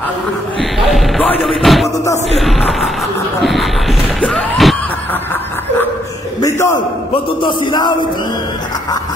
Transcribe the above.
Coño, Víctor, pues tú estás. Víctor, pues tú estás oxidado, Víctor.